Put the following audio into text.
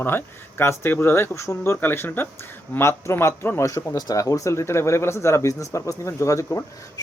মনে হয়, কাজ থেকে বোঝা যায়। খুব সুন্দর কালেকশনটা, মাত্র মাত্র 950 টাকা। Wholesale retail available আছে, যারা বিজনেস পারপাস নেবেন যোগাযোগ করবেন।